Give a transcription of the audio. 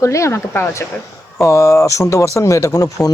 করলেই আমাকে পাওয়া যাবে। শুনতে পারছেন, মেয়েটা কোনো ফোন।